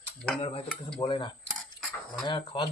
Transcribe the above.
বোনের ভাই তো কিছু বলে না, মানে আর খাওয়া।